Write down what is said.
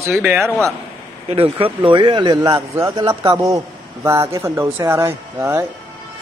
Dưới bé đúng không ạ? Cái đường khớp nối liền lạc giữa cái lắp cabo và cái phần đầu xe đây. Đấy.